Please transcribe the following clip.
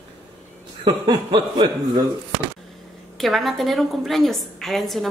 Que van a tener un cumpleaños, háganse una.